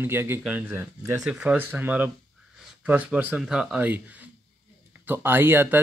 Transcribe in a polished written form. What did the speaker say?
के आगे काइंड्स हैं। जैसे फर्स्ट हमारा फर्स्ट पर्सन था आई, तो आई आता है।